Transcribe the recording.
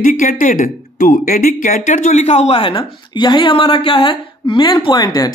Dedicated to, dedicated जो लिखा हुआ है ना, यही हमारा क्या है, मेन पॉइंट है।